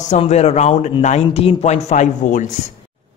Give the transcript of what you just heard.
Somewhere around 19.5 volts.